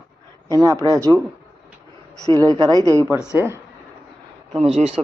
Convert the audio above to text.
એને આપણે હજુ સિલાઈ કરાવી દેવી પડશે. તમે જોઈ શકો.